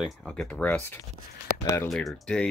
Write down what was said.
I'll get the rest at a later date.